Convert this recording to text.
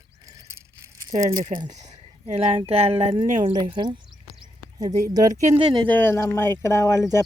చూడండి ఫ్రెండ్స్, ఇలాంటి వాళ్ళన్నీ ఉండేవి ఫ్రెండ్స్. ఇది దొరికింది నిజమేనమ్మా ఇక్కడ వాళ్ళు.